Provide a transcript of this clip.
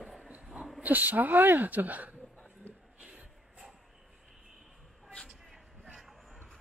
这啥呀？这个。